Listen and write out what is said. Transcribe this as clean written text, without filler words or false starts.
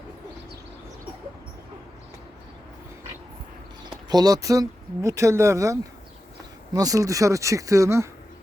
Polat'ın bu tellerden nasıl dışarı çıktığını.